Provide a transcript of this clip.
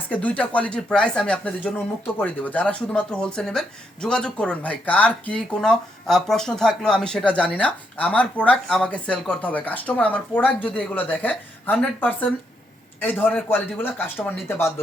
আজকে দুইটা কোয়ালিটির প্রাইস আমি আপনাদের জন্য উন্মুক্ত করে দেবো। যারা শুধুমাত্র হোলসেল নেবেন যোগাযোগ করুন ভাই। কার কি কোনো প্রশ্ন থাকলেও আমি সেটা জানি না, আমার প্রোডাক্ট আমাকে সেল করতে হবে। কাস্টমার আমার প্রোডাক্ট যদি এগুলো দেখে 100% এই ধরনের কোয়ালিটিগুলো কাস্টমার নিতে বাধ্য।